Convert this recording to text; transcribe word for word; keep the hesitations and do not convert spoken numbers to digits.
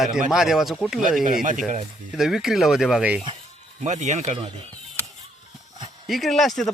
ते महादेवाचं कुठलं हे आहे तिथं? तिथं विक्रीला होते बघा हे. माती घ्या ना काढून आधी. विक्रीला असते तर.